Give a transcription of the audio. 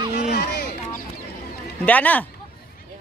Ndak nah.